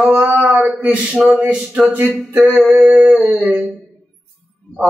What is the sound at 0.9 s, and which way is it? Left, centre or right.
Speech, centre.